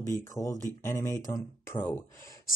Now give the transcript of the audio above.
Be called the Animaton Pro.